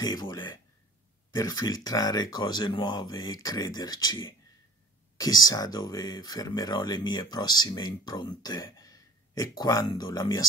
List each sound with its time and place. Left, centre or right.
0.0 s speech: centre